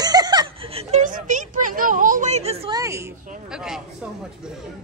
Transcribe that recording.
There's feet print the whole way this way. Okay. So much better.